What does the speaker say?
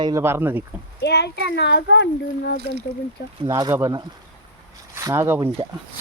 ಇಲ್ಲ ಬರ್ನ ದಿಕ್ಕು. ಏಟ ನಾಗ ಉಂಡು, ನಾಗಂತ ಪುಂಚ. ನಾಗಬನ, ನಾಗಪುಂಚ.